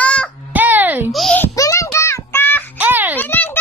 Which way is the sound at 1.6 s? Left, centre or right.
Left.